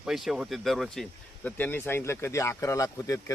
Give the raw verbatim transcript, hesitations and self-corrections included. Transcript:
पैसे होते दरवर्षी? तर त्यांनी सांगितलं कधी अकरा लाख होते.